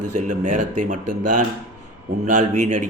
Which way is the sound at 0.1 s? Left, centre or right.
Right.